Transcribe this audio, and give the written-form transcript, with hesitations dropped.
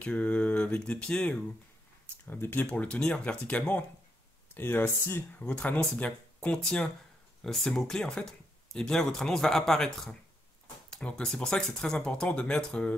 avec des pieds ou des pieds pour le tenir verticalement. Et si votre annonce eh bien, contient ces mots-clés, en fait, eh bien votre annonce va apparaître. Donc c'est pour ça que c'est très important de mettre